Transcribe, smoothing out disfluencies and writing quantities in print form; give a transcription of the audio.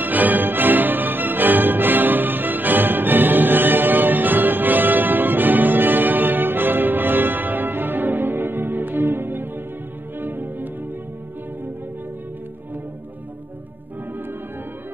(no speech)